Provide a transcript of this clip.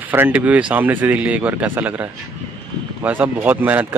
Front view सामने से देख लीजिए एक बार कैसा लग रहा है। भाई साहब बहुत मेहनत।